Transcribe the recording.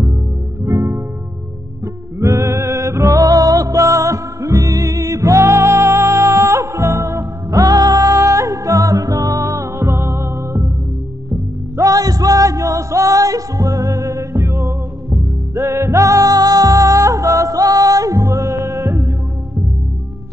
Me brota mi copla, ay carnaval. Soy sueño, de nada soy dueño.